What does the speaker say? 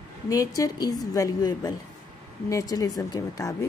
Nature is valuable. Naturalism के मुताबिक।